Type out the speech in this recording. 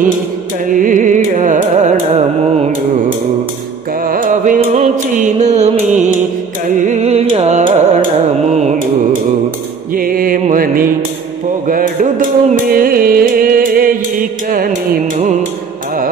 కళ్యాణములు, కావించిన మీ కళ్యాణములు, ఏమని పొగడుదుమే ఇక నిన్ను.